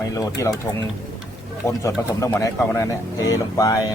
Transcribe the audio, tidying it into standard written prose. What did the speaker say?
ไมโลที่เราชง คนส่วนผสมทั้งหมดให้เข้ากันเนี่ยเทลงไป